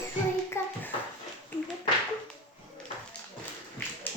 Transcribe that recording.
Шуйка.